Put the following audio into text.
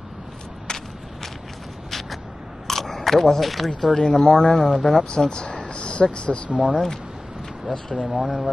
If it wasn't 3:30 in the morning, and I've been up since 6 this morning, yesterday morning.